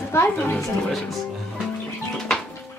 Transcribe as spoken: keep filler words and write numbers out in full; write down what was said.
It's delicious.